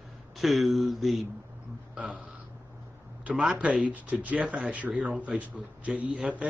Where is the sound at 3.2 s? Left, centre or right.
Centre.